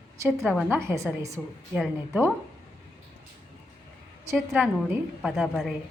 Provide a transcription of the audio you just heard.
ಚಿತ್ರವನ್ನು ಹೆಸರಿಸು. ಎರಡನೇದು, ಚಿತ್ರ ನೋಡಿ ಪದ ಬರೆ.